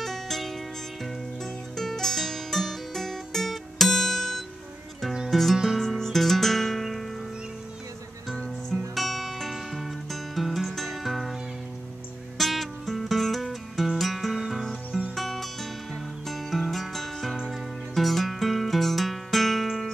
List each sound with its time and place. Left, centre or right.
0.0 s music: centre
8.9 s music: centre
12.4 s music: centre